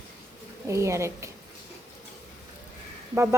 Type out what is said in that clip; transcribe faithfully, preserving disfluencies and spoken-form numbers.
এই আর এক বাবা।